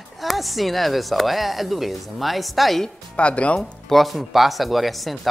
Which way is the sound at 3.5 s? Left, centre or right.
Centre.